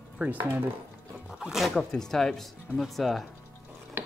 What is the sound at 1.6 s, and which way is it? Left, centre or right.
Speech, centre.